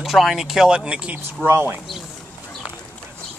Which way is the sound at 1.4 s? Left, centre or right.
Right.